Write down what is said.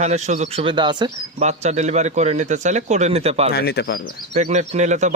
এখানে সুযোগ সুবিধা আছে, বাচ্চা ডেলিভারি করে নিতে চাইলে করে নিতে পারবে। হ্যাঁ, নিতে পারবে। প্রেগনেন্ট নিলে তো।